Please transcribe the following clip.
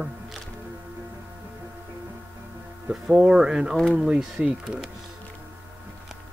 The Four and Only Seekers.